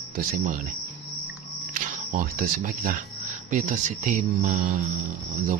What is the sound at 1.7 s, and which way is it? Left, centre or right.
Speech, right.